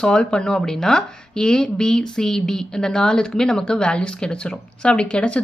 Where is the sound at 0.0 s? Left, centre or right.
Centre.